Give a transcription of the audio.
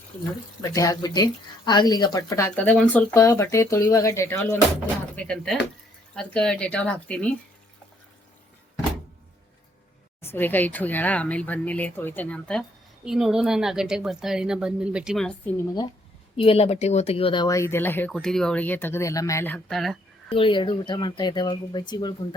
ನೋಡಿ, ಬಟ್ಟೆ ಹಾಕ್ಬಿಟ್ಟೆ. ಆಗ್ಲಿ, ಈಗ ಪಟ್ ಪಟ್ ಆಗ್ತದೆ. ಒಂದು ಸ್ವಲ್ಪ ಬಟ್ಟೆ ತೊಳೆಯುವಾಗ ಡೆಟಾಲ್ ಒಂದು ಸ್ವಲ್ಪ ಹಾಕ್ಬೇಕಂತ, ಅದಕ್ಕೆ ಡೆಟಾಲ್ ಹಾಕ್ತೀನಿ. ಸುರೇಖ ಇಟ್ಟು ಹೋಗ್ಯಾಳ, ಆಮೇಲೆ ಬಂದಮೇಲೆ ತೊಳಿತಾನೆ ಅಂತ. ಈಗ ನೋಡು, ನಾನು 4 ಗಂಟೆಗೆ ಬರ್ತಾಳೆ. ಇನ್ನು ಬಂದ್ಮೇಲೆ ಭೇಟಿ ಮಾಡಿಸ್ತೀನಿ ನಿಮಗೆ. ಇವೆಲ್ಲ ಬಟ್ಟೆಗಳು ತೆಗಿಯೋದವ, ಇದೆಲ್ಲ ಹೇಳ್ಕೊಟ್ಟಿದೀವಿ ಅವಳಿಗೆ. ತೆಗೆದು ಎಲ್ಲ ಮೇಲೆ ಹಾಕ್ತಾಳೆ. ಎರಡು ಊಟ ಮಾಡ್ತಾ ಇದ್ದಾವ, ಬಚ್ಚಿಗಳು ಕುಂತ.